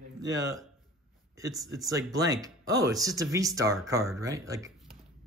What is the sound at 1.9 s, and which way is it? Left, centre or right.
Speech, centre.